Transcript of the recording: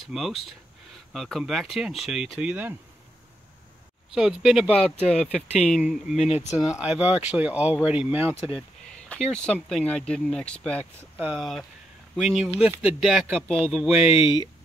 Most. I'll come back to you and show you to you then. So it's been about 15 minutes and I've actually already mounted it. Here's something I didn't expect. When you lift the deck up all the way,